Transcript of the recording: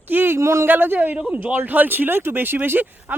কি মন গেল যে ওইরকম জল ঠল ছিল একটু বেশি বেশি।